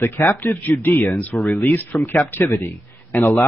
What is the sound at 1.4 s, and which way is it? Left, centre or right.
Speech, left.